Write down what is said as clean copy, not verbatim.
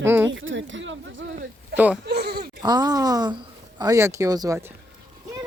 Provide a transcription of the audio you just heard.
Кто это? Хто? А як його звати?